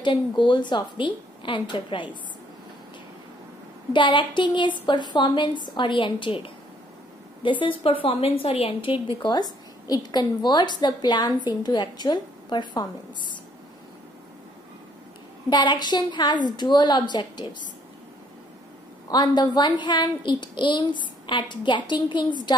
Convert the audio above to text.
Goals of the enterprise. Directing is performance oriented. This is performance oriented because it converts the plans into actual performance. Direction has dual objectives. On the one hand, it aims at getting things done.